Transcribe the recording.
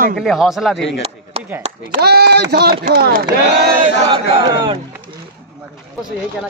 के लिए हौसला दीजिए, ठीक है। जय झारखंड, जय झारखंड। यही कहना।